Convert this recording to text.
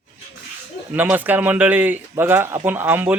नमस्कार मंडळी, बघा आपण आंबोली.